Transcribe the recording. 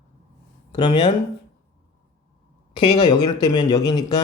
그러면 K가 여기를 떼면 여기니까.